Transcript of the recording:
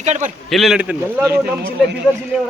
ಎಲ್ಲಿ ನಡೀತೀನಿ? ಎಲ್ಲರೂ ನಮ್ಮ ಜಿಲ್ಲೆ ಬೀದರ್ ಜಿಲ್ಲೆಯವರು.